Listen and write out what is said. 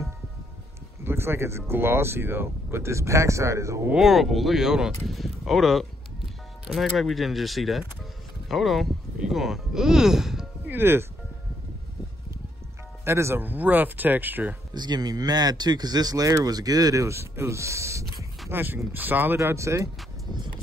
Looks like it's glossy though, but this backside is horrible. Look at, hold on. Hold up. Don't act like we didn't just see that. Hold on. Where you going? Ugh. Look at this. That is a rough texture. This is getting me mad too, because this layer was good. It was nice and solid, I'd say.